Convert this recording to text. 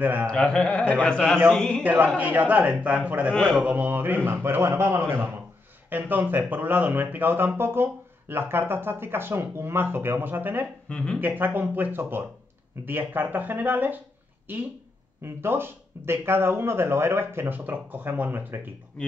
Del banquillo tal, están fuera de juego como Griezmann. Pero bueno, vamos a lo que vamos. Entonces, por un lado, no he explicado tampoco, las cartas tácticas son un mazo que vamos a tener que está compuesto por 10 cartas generales y 2 de cada uno de los héroes que nosotros cogemos en nuestro equipo.